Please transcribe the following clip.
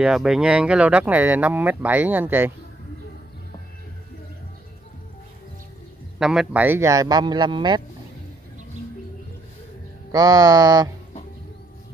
Bề ngang cái lô đất này là 5,7 m nha anh chị. 5,7 m dài 35 m. Có.